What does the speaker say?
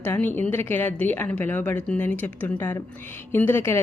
ఇంద్రకీలాద్రి అని పిలువబడుతుందని చెప్తుంటారు. ఇంద్రకీలాద్రి.